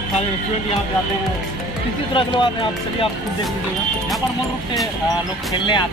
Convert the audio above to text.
सारे स्टूडेंट यहाँ पे आते हैं, किसी तरह के लोग आते हैं। आप चलिए, आप खुद देख लीजिएगा। यहाँ पर मूल रूप से लोग खेलने आते।